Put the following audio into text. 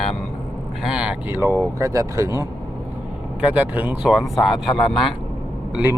ณ 5 กิโลก็จะถึงสวนสาธารณะ ริม